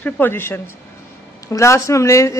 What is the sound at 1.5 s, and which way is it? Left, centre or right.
Speech, left.